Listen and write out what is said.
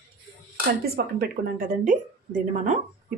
కలిపేసి పక్కన పెట్టుకున్నాం కదండి. దీన్ని మనం